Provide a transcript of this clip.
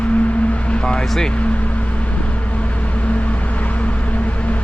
ตายสิ